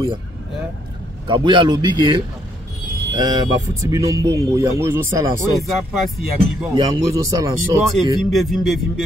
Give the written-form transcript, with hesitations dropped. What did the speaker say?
Kabuya alobi ke bafuti bino mbongo, yango ezosala en sorte eza pasi ya bibon. Yango ezosala en sorte evimbe evimbe evimbe.